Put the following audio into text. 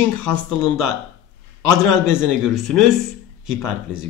Hastalığında adrenal bezine görürsünüz? Hiperplazi.